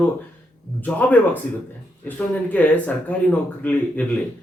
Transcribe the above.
Job ಯಾವಾಗ ಸಿಗುತ್ತೆ? ಎಷ್ಟೊಂದು ಜನಕ್ಕೆ ಸರ್ಕಾರಿ ನೌಕರಿ ಇರಲಿ.